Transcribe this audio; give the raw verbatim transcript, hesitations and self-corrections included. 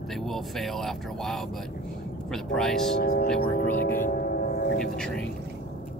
They will fail after a while, but for the price, they work really good. Forgive the train.